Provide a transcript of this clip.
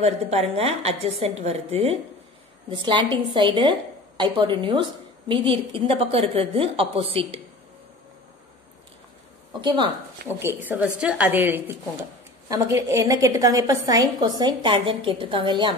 வருது பாருங்க, அட்ஜசன்ட் வருது. இந்த slanting side hypotenuse, மீதி இந்த பக்கம் இருக்கிறது ஆப்போசிட். ஓகேவா? Okay, so first அதை எழுதிக்கோங்க. நமக்கு என்ன கேட்டிருக்காங்க இப்ப? Sign, cosine, tangent கேட்டிருக்காங்க இல்லையா?